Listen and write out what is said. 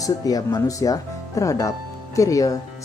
Setiap manusia terhadap karier.